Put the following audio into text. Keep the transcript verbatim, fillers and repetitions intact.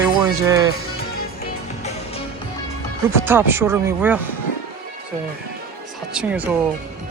요거 이제 루프탑 쇼룸이고요. 이제 사 층에서.